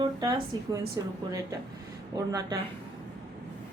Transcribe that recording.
পুরোটা সিকোয়েন্সের উপরে এটা ওড়নাটা।